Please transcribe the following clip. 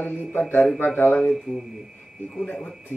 Lipat daripada langit bumi. Iku nek wedi.